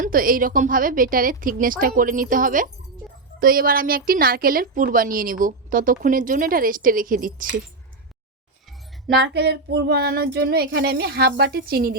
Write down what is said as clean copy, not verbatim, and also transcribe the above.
তো এইরকমভাবে বেটারের থিকনেসটা করে নিতে হবে। তো এবার আমি একটি নারকেলের পুর বানিয়ে নেব। ততক্ষণের জন্য এটা রেস্টে রেখে দিচ্ছি। নারকেলের পুর বানানোর জন্য এখানে আমি হাফ বাটি চিনি।